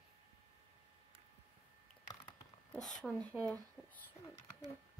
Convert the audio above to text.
This one here, this one here.